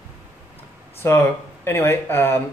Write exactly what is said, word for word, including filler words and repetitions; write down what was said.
So anyway, um,